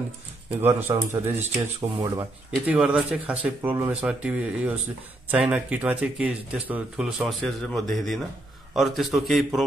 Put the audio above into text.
गर्न सक्नुहुन्छ रेजिस्टेन्सको मोडमा। यति गर्दा चाहिँ खासै प्रब्लम यसमा टिभी यो चाइना किटमा चाहिँ केही त्यस्तो ठुलो समस्या चाहिँ म देख्दिनँ। अरू त्यस्तो केही प्रब्लम।